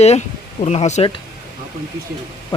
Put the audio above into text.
पूर्ण हा सेट? हा 2500 रुपये.